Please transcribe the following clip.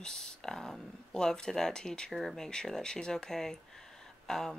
Love to that teacher. Make sure that she's okay.